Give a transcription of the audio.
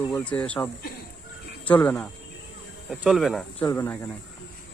বলছে সব চলবে না। চলবে না, চলবে না এখানে।